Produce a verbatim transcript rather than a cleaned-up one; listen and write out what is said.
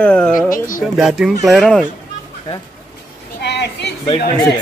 Batting പ്ലെയറാണ്.